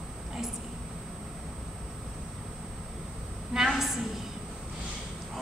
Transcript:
I see. Now see.